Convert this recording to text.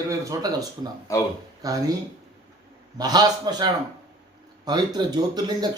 వేరు చోట్ల కలుసుకున్నాం. అవును. కానీ మహాశ్మశానం పవిత్ర జ్యోతిర్లింగ